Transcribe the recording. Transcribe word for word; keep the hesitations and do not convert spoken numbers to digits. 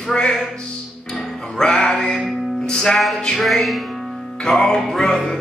Express. I'm riding inside a train called Brother.